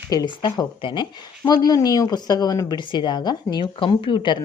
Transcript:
ತಿಳಿಸ್ತಾ ಹೋಗ್ತೇನೆ. ಮೊದಲು ನೀವು ಪುಸ್ತಕವನ್ನು ಬಿಡಿಸಿದಾಗ ನೀವು ಕಂಪ್ಯೂಟರ್ನ.